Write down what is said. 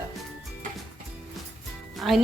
I